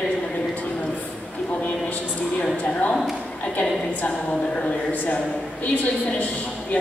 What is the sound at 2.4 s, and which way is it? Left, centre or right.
Speech, left.